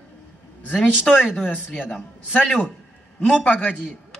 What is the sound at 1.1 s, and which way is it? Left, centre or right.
Speech, centre.